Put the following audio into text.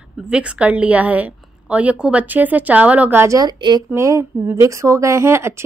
Mix कर लिया है और ये खूब अच्छे से चावल और गाजर एक में मिक्स हो गए हैं। अच्छे।